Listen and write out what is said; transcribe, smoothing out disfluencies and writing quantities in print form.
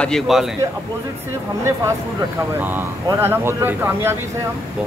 हाजी इकबाल हैं। के अपोजिट सिर्फ हमने फास्ट फूड रखा हुआ है। और अल्हम्दुलिल्लाह कामयाबी से हम।